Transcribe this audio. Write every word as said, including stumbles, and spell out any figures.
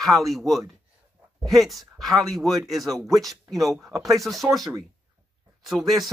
Hollywood. Hence, Hollywood is a witch, you know, a place of sorcery. So they're